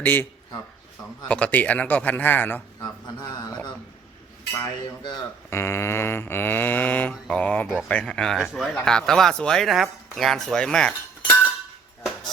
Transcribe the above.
ดี ครับ2,000 ปกติอันนั้นก็1,500เนาะ ครับ1,500แล้วก็ ไปมันก็ อืมอ๋อบวกไป สวยหลัง ครับแต่ว่าสวยนะครับ งานสวยมาก